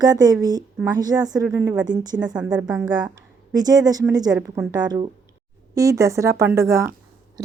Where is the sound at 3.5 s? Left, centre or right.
Centre.